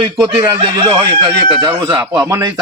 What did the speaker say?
71 હાલ દેજો. જો હોય 1000 ઓછા આપો, આમાં નહીં.